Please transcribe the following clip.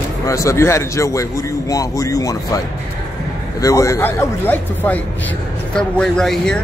All right, so if you had it your way, who do you want? Who do you want to fight? If it were, I would like to fight February right here.